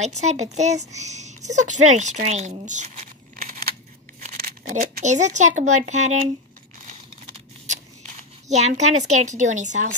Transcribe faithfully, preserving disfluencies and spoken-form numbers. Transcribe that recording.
White side, but this, this looks very strange. But it is a checkerboard pattern. Yeah, I'm kind of scared to do any soft.